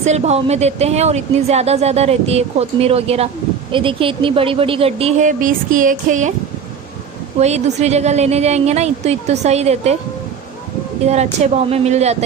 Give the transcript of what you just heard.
Wholesale भाव में देते हैं और इतनी ज़्यादा ज़्यादा रहती है कोथमीर वगैरह। ये देखिए इतनी बड़ी बड़ी गड्डी है, 20 की एक है ये। वही दूसरी जगह लेने जाएंगे ना इत्तू इत्तू सही देते, इधर अच्छे भाव में मिल जाता है।